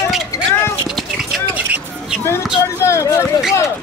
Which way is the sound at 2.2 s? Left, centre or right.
Left.